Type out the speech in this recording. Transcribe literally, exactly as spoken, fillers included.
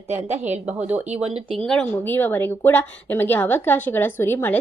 ಅಂತ ಹೇಳಬಹುದು. ಈ ಒಂದು ತಿಂಗಳು ಮುಗಿಯುವವರೆಗೂ ಕೂಡ ನಿಮಗೆ ಅವಕಾಶಗಳ ಸುರಿಮಳೆ.